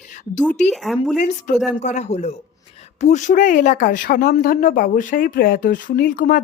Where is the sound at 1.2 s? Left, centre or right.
Left.